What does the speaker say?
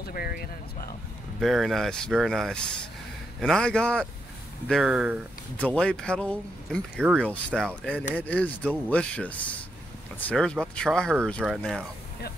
Elderberry in it as well. Very nice, very nice. And I got their Delay Petal Imperial Stout, and it is delicious. But Sarah's about to try hers right now. Yep.